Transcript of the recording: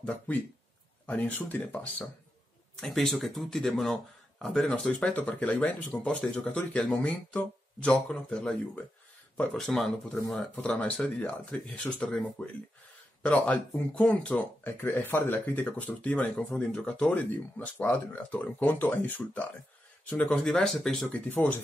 Da qui agli insulti ne passa. E penso che tutti debbano avere il nostro rispetto, perché la Juventus è composta dai giocatori che al momento giocano per la Juve. Poi il prossimo anno potranno essere degli altri e sosterremo quelli. Però un conto è fare della critica costruttiva nei confronti di un giocatore, di una squadra, di un allenatore, un conto è insultare. Sono due cose diverse, penso che i tifosi